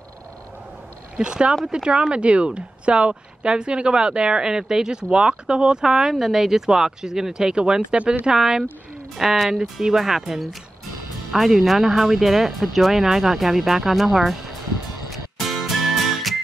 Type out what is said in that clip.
Just stop with the drama, dude. So Gabby's gonna go out there, and if they just walk the whole time, then they just walk. She's gonna take it one step at a time and see what happens. I do not know how we did it, but Joy and I got Gabby back on the horse.